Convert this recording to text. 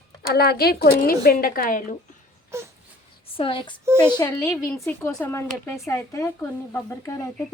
అలాగే కొన్ని బెండకాయలు. సో ఎస్పెషల్లీ విన్సీ కోసం అని చెప్పేసి అయితే కొన్ని బొబ్బరికాయలు అయితే.